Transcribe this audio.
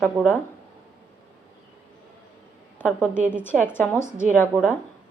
গুঁড়া। তারপর দিয়ে দিচ্ছি 1 চামচ জিরা গুঁড়া।